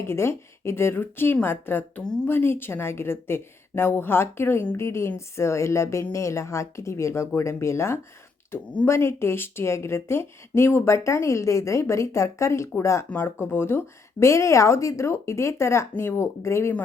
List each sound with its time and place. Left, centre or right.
0.1 s a woman's voice: left
8.5 s speech: centre
8.9 s speech: left